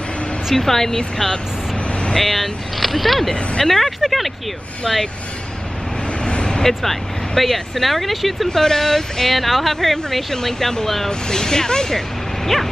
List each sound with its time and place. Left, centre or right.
0.6 s speech: centre
1.9 s vehicle: left
2.1 s speech: centre
6.2 s vehicle: left
6.8 s speech: centre
8.5 s speech: centre